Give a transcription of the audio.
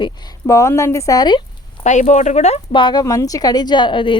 బాగుందండి శారీ. పై బోర్డర్ కూడా బాగా మంచి కడి అది.